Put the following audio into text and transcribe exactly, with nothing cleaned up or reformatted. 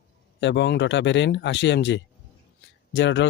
এবং ড্রোটাভেরিন আশি এমজি। জেরোডল।